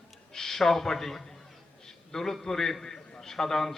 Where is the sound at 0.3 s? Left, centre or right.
Centre.